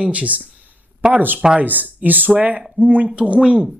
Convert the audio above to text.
Para os pais, isso é muito ruim.